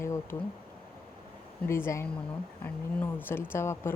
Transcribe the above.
ओतून डिझाईन म्हणून आणि नोझलचा वापर.